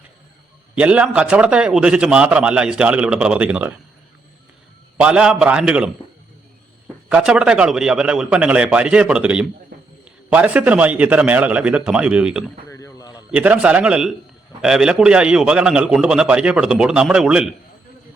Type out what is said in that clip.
എല്ലാം കച്ചവടത്തെ ഉദ്ദേശിച്ച് മാത്രമല്ല ഈ സ്റ്റാളുകൾ ഇവിടെ പ്രവർത്തിക്കുന്നത്. പല ബ്രാൻഡുകളും കച്ചവടത്തെക്കാൾ ഉപരി അവരുടെ ഉൽപ്പന്നങ്ങളെ പരിചയപ്പെടുത്തുകയും പരസ്യത്തിനുമായി ഇത്തരം മേളകളെ വിദഗ്ധമായി ഉപയോഗിക്കുന്നു. ഇത്തരം സ്ഥലങ്ങളിൽ വില കൂടിയ ഈ ഉപകരണങ്ങൾ കൊണ്ടുവന്ന് പരിചയപ്പെടുത്തുമ്പോൾ നമ്മുടെ ഉള്ളിൽ